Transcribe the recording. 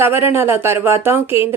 సవరణల తర్వాత కేంద్ర.